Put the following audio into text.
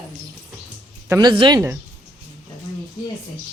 તમને જ જોઈ ને.